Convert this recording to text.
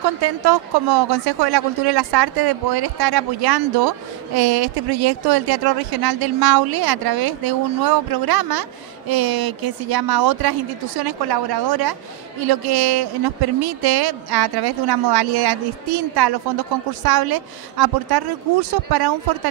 Contentos como Consejo de la Cultura y las Artes de poder estar apoyando este proyecto del Teatro Regional del Maule a través de un nuevo programa que se llama Otras Instituciones Colaboradoras, y lo que nos permite, a través de una modalidad distinta a los fondos concursables, aportar recursos para un